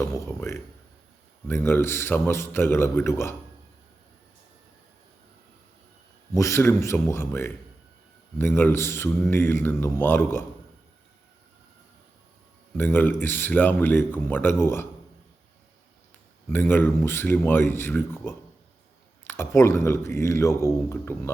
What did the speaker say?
സമൂഹമേ, നിങ്ങൾ സമസ്തകളെ വിടുക. മുസ്ലിം സമൂഹമേ, നിങ്ങൾ സുന്നിയിൽ നിന്ന് മാറുക. നിങ്ങൾ ഇസ്ലാമിലേക്ക് മടങ്ങുക. നിങ്ങൾ മുസ്ലിമായി ജീവിക്കുക. അപ്പോൾ നിങ്ങൾക്ക് ഈ ലോകവും കിട്ടും.